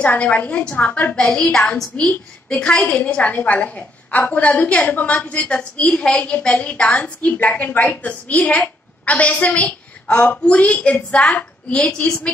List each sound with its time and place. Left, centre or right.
0.0 s a woman's voice: left
3.0 s a woman's voice: left